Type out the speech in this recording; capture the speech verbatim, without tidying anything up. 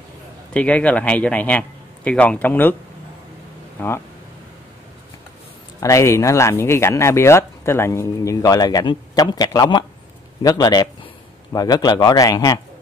Thiết kế rất là hay chỗ này ha, cái gòn chống nước. Đó. Ở đây thì nó làm những cái rãnh a bê ét, tức là những gọi là rãnh chống kẹt lóng á, rất là đẹp và rất là rõ ràng ha.